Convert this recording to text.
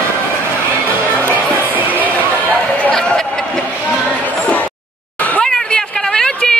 Buenos días, Carameluchi.